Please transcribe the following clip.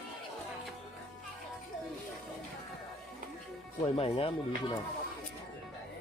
กล้วยไม้งามอีหลีพี่น้อง